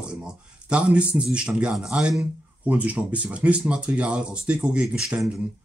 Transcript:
Auch immer. Da nisten sie sich dann gerne ein, holen sich noch ein bisschen was Nistmaterial aus Dekogegenständen.